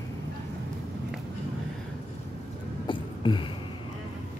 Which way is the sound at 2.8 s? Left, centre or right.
Centre.